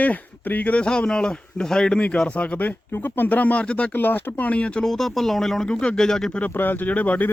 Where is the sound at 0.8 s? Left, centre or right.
Centre.